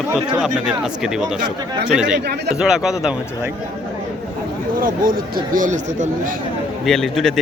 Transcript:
তথ্য আপনাদের আজকে দিব দর্শক, চলে যাই। জোড়া কত দাম হচ্ছে ভাই? ওরা বলছে 42 43। 42। দুটো।